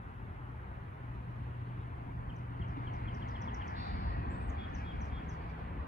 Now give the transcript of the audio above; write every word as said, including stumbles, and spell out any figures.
(no speech)